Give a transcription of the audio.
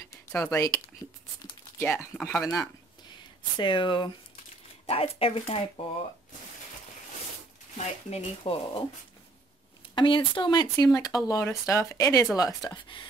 So I was like, yeah, I'm having that. So that is everything I bought. My mini haul. I mean, it still might seem like a lot of stuff. It is a lot of stuff.